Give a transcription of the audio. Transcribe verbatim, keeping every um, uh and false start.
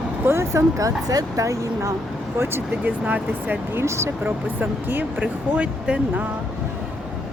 Писанка — це таїна. Хочете дізнатися більше про писанки, приходьте на.